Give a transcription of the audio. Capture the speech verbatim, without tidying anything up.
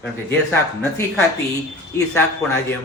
કારણ કે જે શાક નથી ખાતી એ શાક પણ આજે.